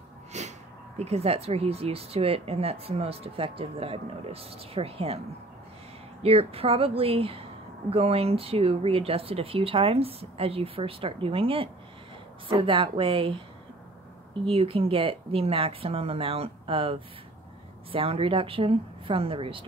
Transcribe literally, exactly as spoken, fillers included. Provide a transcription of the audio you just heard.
because that's where he's used to it, and that's the most effective that I've noticed for him. You're probably going to readjust it a few times as you first start doing it, so that way you can get the maximum amount of sound reduction from the rooster.